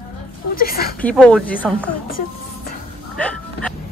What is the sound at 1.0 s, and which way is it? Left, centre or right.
Speech, centre.